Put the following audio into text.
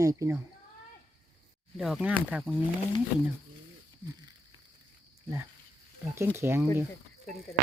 ไงพี่น้อง ดอกงามค่ะตรงนี้พี่น้อง ล่ะ ดอกแข็งแข็งๆอยู่